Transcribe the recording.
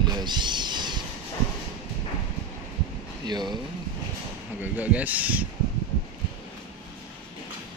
Yes. Yo, agak-agak guys.